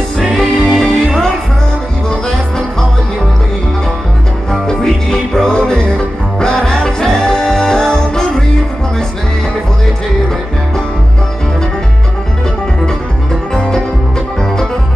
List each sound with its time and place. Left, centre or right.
0.2 s music: centre
0.6 s music: centre
4.5 s music: centre
13.6 s music: left